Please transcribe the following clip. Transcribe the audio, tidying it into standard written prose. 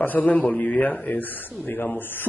Pasando en Bolivia es, digamos,